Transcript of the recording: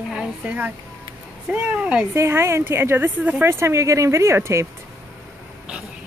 Hi, say hi. Say hi. Say hi, Auntie Ejo. This is the first time you're getting videotaped.